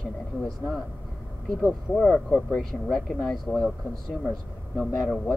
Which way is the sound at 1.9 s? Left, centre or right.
Centre.